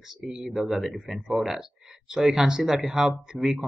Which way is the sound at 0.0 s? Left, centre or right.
Centre.